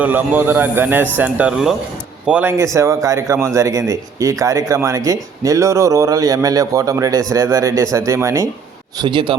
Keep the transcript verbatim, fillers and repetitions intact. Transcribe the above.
లంబోదర గణేష్ సెంటర్లో పోలంగి సేవ కార్యక్రమం జరిగింది. ఈ కార్యక్రమానికి నెల్లూరు రూరల్ ఎమ్మెల్యే కోటంరెడ్డి శ్రీధర్ రెడ్డి సతీమణి సుజిత.